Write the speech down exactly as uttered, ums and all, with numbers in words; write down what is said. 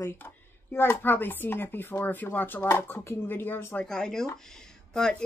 You guys probably seen it before if you watch a lot of cooking videos like I do. But